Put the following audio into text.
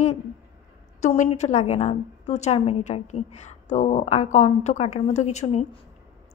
2 মিনিটও লাগে না, 2-4 মিনিট আর কি। তো আর কর্ন তো কাটার মতো কিছু নেই।